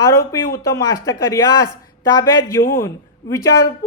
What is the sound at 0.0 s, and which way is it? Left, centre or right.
A man's voice, centre.